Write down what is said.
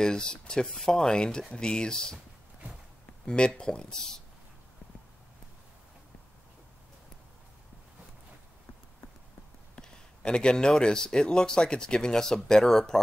Is to find these midpoints. And again, notice it looks like it's giving us a better